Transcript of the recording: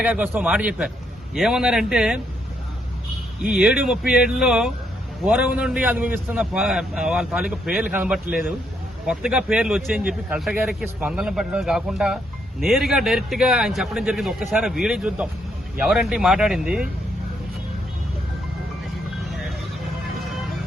గారికి వస్తూ మాట చెప్పారు. ఏమన్నారంటే, ఈ 737లో పూర్వం నుండి అనుభవిస్తున్న వాళ్ళ తాలూకా పేర్లు కనబట్టలేదు, కొత్తగా పేర్లు వచ్చాయని చెప్పి కలెక్టర్ గారికి స్పందన పెట్టడం కాకుండా నేరుగా డైరెక్ట్ గా ఆయన చెప్పడం జరిగింది. ఒక్కసారి వీడియో చూద్దాం, ఎవరంటే మాట్లాడింది.